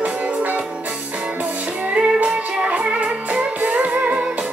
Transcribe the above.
But you did what you had to do.